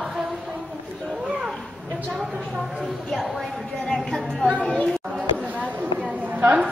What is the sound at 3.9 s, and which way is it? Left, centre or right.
Speech, centre.